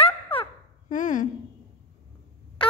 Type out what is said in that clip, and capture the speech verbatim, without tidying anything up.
হুম।